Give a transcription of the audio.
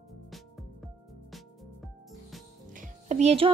अब ये जो